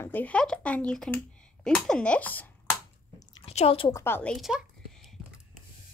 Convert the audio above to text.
Blue head, and you can open this, which I'll talk about later.